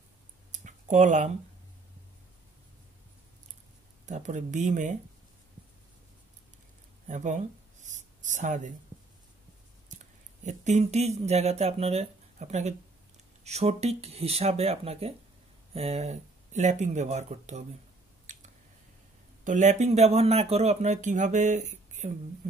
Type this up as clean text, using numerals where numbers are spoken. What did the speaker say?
Column, তারপরে বিমে এবং ছাদে, এই তিনটি জায়গাতে আপনাকে সঠিক হিসাবে আপনাকে ল্যাপিং ব্যবহার করতে হবে। তো ল্যাপিং ব্যবহার না করেও আপনারা কিভাবে